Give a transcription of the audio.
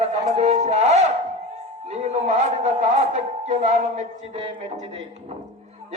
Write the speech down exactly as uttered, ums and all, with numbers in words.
ಕಮಲೇಶ, ನೀನು ಮಾಡಿದ ಸಾಹಸಕ್ಕೆ ನಾನು ಮೆಚ್ಚಿದೆ, ಮೆಚ್ಚಿದೆ.